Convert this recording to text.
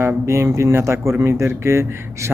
বিএনপির নেতাকর্মীদেরকে।